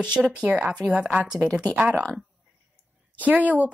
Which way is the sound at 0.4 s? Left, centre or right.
Right.